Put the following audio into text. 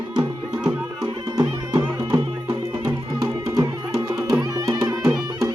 (no speech)